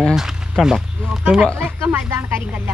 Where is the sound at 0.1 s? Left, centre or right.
Centre.